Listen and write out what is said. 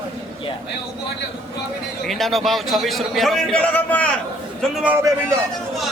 ભીંડાનો ભાવ 26 રૂપિયાનો કિલો. ચંદુ મારો બે ભીંડો.